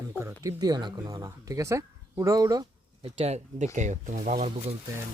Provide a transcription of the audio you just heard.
করো, টিপ দিও না কোনো না, ঠিক আছে? উড়ো উড়ো, এটা দেখে তোমার বাবার বগলতে।